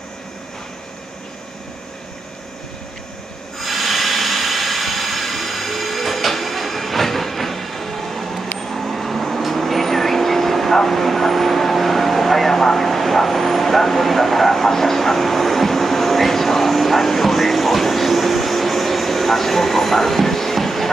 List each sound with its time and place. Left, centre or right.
3.5 s hiss: centre